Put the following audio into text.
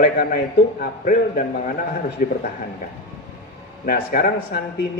Oleh karena itu April dan Manganang harus dipertahankan. Nah sekarang Santini